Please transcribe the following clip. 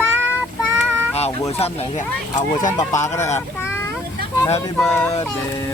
อ้าวเวอร์ชันไหนเนี่ยเอาเวอร์ชันปาปาก็ได้อ่ะ Happy birthday.